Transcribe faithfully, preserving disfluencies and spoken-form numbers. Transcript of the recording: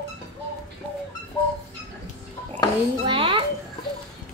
Quá.